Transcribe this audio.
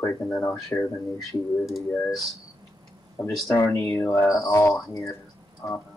Quick, and then I'll share the new sheet with you guys. I'm just throwing you all here.